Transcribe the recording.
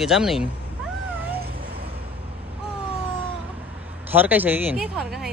जाऊँ न हिँड्नु। थर्काइसक्यो कि? के थर्का?